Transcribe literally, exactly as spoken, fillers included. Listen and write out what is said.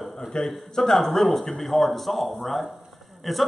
Okay? Sometimes riddles can be hard to solve, right? And sometimes